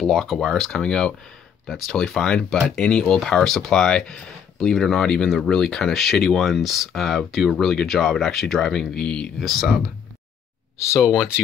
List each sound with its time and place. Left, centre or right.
0.0 s speech: centre
9.4 s speech: centre
11.0 s speech: centre